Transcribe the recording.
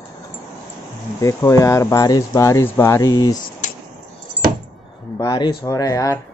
देखो यार बारिश बारिश बारिश बारिश हो रहा है यार।